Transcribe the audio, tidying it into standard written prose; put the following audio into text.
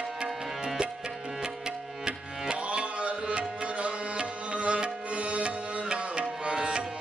پار برہم۔